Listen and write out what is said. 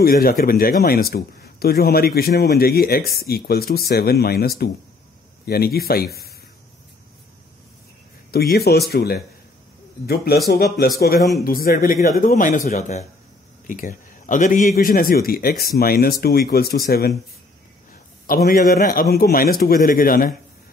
इधर जाकर बन जाएगा -2। तो जो हमारी इक्वेशन है वो बन जाएगी x equals to 7 minus 2 यानी कि 5। तो ये फर्स्ट रूल है। जो प्लस होगा, प्लस को अगर हम दूसरी साइड पे लेके जाते हैं तो वो माइनस हो जाता है, ठीक है। अगर ये इक्वेशन ऐसी होती x minus 2 equals to 7, अब हमें क्या करना है, अब हमको -2 को इधर लेके जाना है।